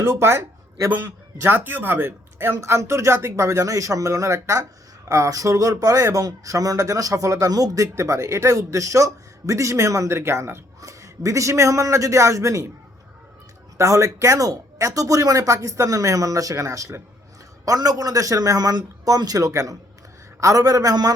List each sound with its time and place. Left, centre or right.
0.0 s speech: right
7.9 s speech: right
10.8 s speech: right
13.7 s speech: right